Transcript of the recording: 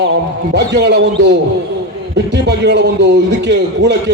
ಭಾಗ್ಯಗಳ ಒಂದು ಬಿಟ್ಟಿ ಭಾಗ್ಯಗಳ ಒಂದು ಇದಕ್ಕೆ ಕೂಳಕ್ಕೆ.